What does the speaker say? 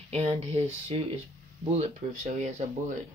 And his suit is bulletproof, so he has a bullet.